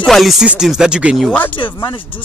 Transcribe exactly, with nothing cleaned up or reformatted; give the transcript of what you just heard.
Equally systems that you can use. What you have managed to do.